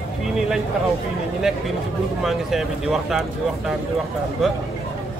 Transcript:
Fii nii lañ taxaw, fii nii ñu nekk fii nii si buntu magasin bi di waxtaan, di waxtaan, di waxtaan ba.